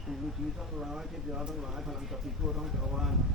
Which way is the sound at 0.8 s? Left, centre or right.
Right.